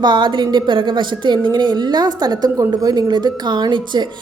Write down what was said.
വാതിലിന്റെ പിറകുവശത്ത് എന്നിങ്ങനെ എല്ലാ സ്ഥലത്തും കൊണ്ടുപോയി നിങ്ങളിത് കാണിച്ച്.